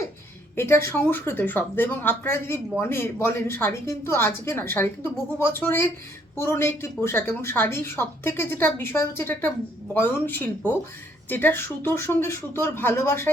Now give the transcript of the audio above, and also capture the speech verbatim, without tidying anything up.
এটা সংস্কৃত শব্দ। এবং আপনারা যদি বনে বলেন শাড়ি কিন্তু আজকে না, শাড়ি কিন্তু বহু বছরের পুরনো একটি পোশাক। এবং শাড়ি সব থেকে যেটা বিষয় হচ্ছে, এটা একটা বয়ন শিল্প, যেটা সুতোর সঙ্গে সুতোর ভালোবাসা।